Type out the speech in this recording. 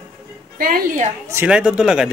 पहन लिया। सिलाई तो लगा दे।